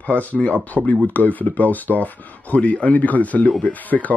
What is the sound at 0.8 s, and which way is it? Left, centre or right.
Speech, right.